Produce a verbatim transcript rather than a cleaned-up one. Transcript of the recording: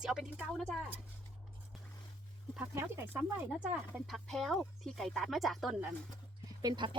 สิเอาเป็นดินเก่าเนาะจ้า ผักแพ้วที่ไก่ซ้ำไว้เนาะจ้าเป็นผักแพ้วที่ไก่ตัดมาจากต้นอัน เป็นผัก